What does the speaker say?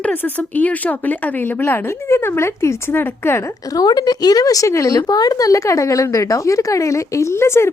ഡ്രസ്സസും ഈ ഒരു ഷോപ്പിൽ അവൈലബിൾ ആണ്. ഇനി നമ്മൾ തിരിച്ചു നടക്കുകയാണ്. റോഡിന്റെ ഇരുവശങ്ങളിലും ഒരുപാട് നല്ല കടകളുണ്ട് കേട്ടോ. ഈ ഒരു കടയിൽ എല്ലാ